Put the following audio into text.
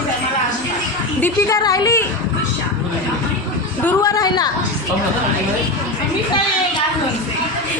दीपिका राहिली, दुर्वा राहिला.